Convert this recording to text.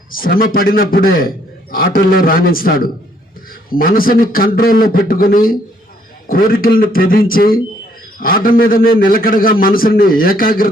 శ్రమ పడినప్పుడే ఆటల్లో రాణిస్తాడు. మనసుని కంట్రోల్లో పెట్టుకుని, కోరికలను త్యజించి, ఆట మీదనే నిలకడగా మనసుని ఏకాగ్రత.